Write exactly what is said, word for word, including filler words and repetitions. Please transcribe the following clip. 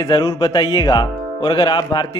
ज़रूर बताइएगा। और अगर आप भारतीय।